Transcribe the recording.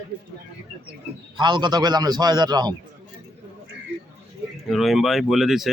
ফাল কথা কইলাম না, 6000 রাখুন। রহিম ভাই বলে দিছে।